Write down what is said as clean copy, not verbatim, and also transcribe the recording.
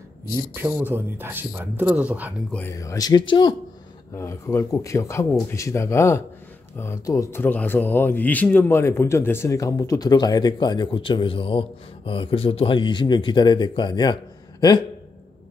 이평선이 다시 만들어져서 가는 거예요. 아시겠죠? 그걸 꼭 기억하고 계시다가 또 들어가서 20년 만에 본전 됐으니까 한번 또 들어가야 될 거 아니야, 고점에서. 그래서 또 한 20년 기다려야 될 거 아니야. 예?